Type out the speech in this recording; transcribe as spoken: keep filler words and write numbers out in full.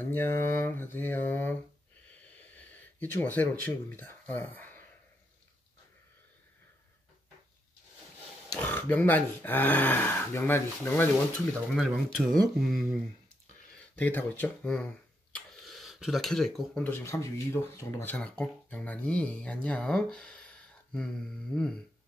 안녕하세요. 이 친구가 새로운 친구입니다. 아. 명란이, 아, 명란이, 명란이 원투입니다. 명란이 원투. 음, 대기 타고 있죠. 음. 둘 다 켜져 있고, 온도 지금 삼십이 도 정도 맞춰놨고, 명란이, 안녕. 음.